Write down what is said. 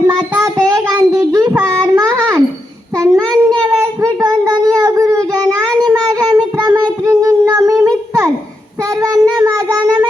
माता ते गांधीजी फार महान. सन्मान्य व्यासपीठ, वंदनीय गुरुजन आणि माझ्या मित्रमैत्रिणींनो, मी मित्तल, सर्वांना माझा.